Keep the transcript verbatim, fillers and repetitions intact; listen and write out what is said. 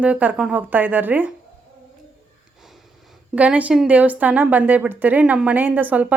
ಕರ್ಕೊಂಡು ಹೋಗ್ತಾ ಇದ್ದಾರೆ ರೀ. ಗಣೇಶನ ದೇವಸ್ಥಾನ ಬಂದೇ ಬಿಡ್ತೀರಿ. ನಮ್ಮ ಮನೆಯಿಂದ ಸ್ವಲ್ಪ.